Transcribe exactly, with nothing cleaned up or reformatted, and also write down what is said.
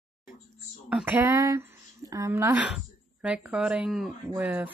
Okay, I'm now recording with.